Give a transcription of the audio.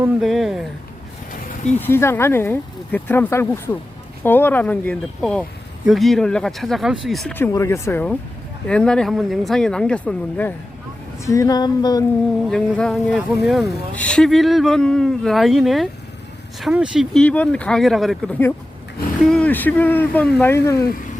그런데 이 시장 안에 베트남 쌀국수 뽀라는 게 있는데 뽀 여기를 내가 찾아갈 수 있을지 모르겠어요. 옛날에 한번 영상에 남겼었는데 지난번 영상에 보면 11번 라인에 32번 가게라 그랬거든요. 그 11번 라인을